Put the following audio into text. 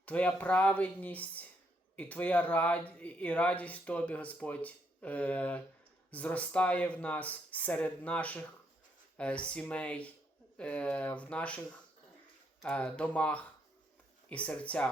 Твоя праведність і Твоя радість в Тобі, Господь, зростає в нас серед наших сімей, в наших домах і серцях.